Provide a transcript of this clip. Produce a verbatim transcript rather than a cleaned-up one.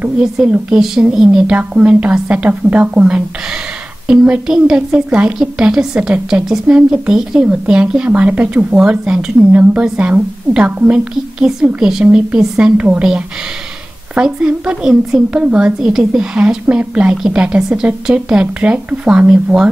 To its a location in a document or set of document. Inverted index is like a data structure, जिसमें हम ये देख रहे होते हैं कि हमारे पास जो वर्ड्स हैं, जो नंबर्स हैं, वो डॉक्यूमेंट की किस लोकेशन में प्रेजेंट हो रहे हैं। For example, in simple words, it is a hash map like a data structure that direct to form a word.